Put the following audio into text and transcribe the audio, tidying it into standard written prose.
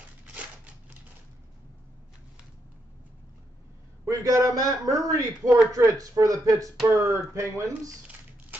We've got a Matt Murray portraits for the Pittsburgh Penguins.